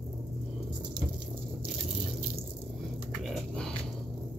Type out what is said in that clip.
Yan.